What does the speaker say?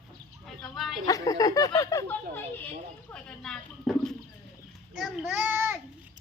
ข่อยก็ว่าอยู่ว่าคนเคยเห็นข่อยก็หน้าคุ้นๆ เริ่มเบิด